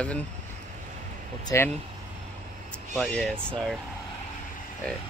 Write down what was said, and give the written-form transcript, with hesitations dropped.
11 or 10. But yeah, so yeah.